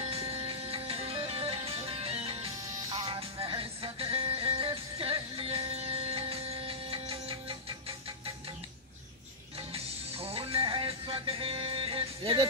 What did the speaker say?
आन है स्वदेश के लिए, खून है स्वदेश। ये।